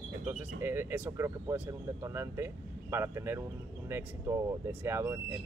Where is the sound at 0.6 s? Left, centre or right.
Centre.